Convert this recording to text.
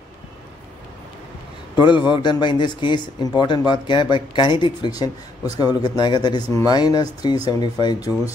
Total work done by in this case, important बात क्या है, bye kinetic friction, उसका वैल्यू कितना आएगा, that is -375 joules.